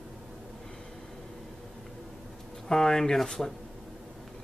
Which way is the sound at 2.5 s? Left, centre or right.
Centre.